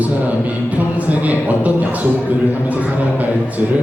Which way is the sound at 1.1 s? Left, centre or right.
Right.